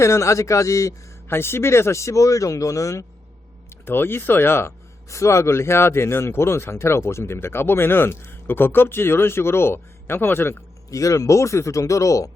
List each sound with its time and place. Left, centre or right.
0.0 s speech: left
1.3 s speech: left
3.8 s speech: left
10.9 s speech: left